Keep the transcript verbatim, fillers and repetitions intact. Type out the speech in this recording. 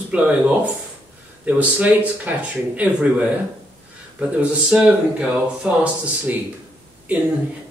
Blowing off, there were slates clattering everywhere, but there was a servant girl fast asleep in.